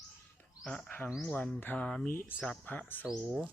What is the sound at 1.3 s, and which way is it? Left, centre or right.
Speech, centre.